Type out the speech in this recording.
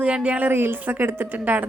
കണ്ട് ഞങ്ങൾ റീൽസൊക്കെ എടുത്തിട്ടുണ്ടായിരുന്നു.